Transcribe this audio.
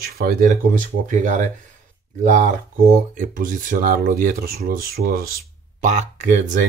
Ci fa vedere come si può piegare l'arco e posizionarlo dietro sullo suo Spac.